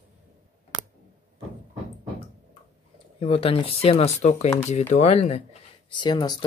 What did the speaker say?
И вот они все настолько индивидуальны, все настолько.